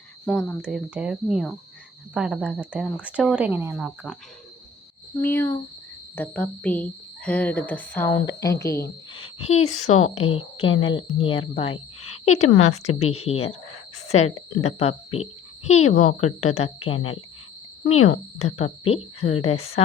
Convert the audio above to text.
മൂന്നാമത്തെ unit mu. പാഠഭാഗത്തെ നമുക്ക് story എങ്ങനെയാണെന്ന് നോക്കാം. Mew, the puppy heard the sound again. He saw a kennel nearby. "It must be here," said the puppy. He walked to the kennel. Mew, the puppy heard a sound.